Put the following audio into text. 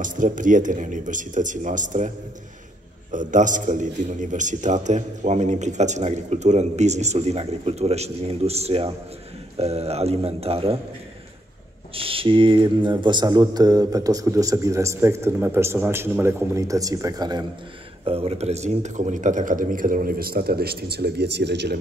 Noastră, prietenii universității noastre, dascălii din universitate, oameni implicați în agricultură, în businessul din agricultură și din industria alimentară. Și vă salut pe toți cu deosebit respect, în nume personal și în numele comunității pe care o reprezint, Comunitatea Academică de la Universitatea de Științele Vieții Regele.